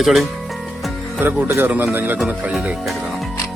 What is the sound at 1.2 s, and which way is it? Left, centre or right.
Speech, right.